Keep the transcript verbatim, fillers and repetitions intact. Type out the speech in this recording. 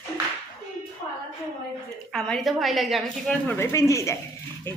আমারই তো ভয় লাগছে, আমি কি করে ধরবো? পেঞ্জি দেখ। এই।